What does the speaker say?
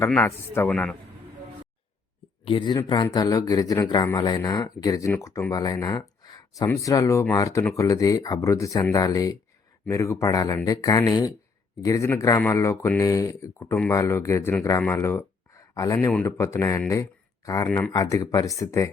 ఆశిస్తూ ఉన్నాను. గిరిజన ప్రాంతాల్లో గిరిజన గ్రామాలైనా, గిరిజన కుటుంబాలైనా సంవత్సరాలు మారుతున్న కొలది అభివృద్ధి చెందాలి, మెరుగుపడాలండి. కానీ గిరిజన గ్రామాల్లో కొన్ని కుటుంబాలు, గిరిజన గ్రామాలు అలానే ఉండిపోతున్నాయండి. కారణం ఆర్థిక పరిస్థితే.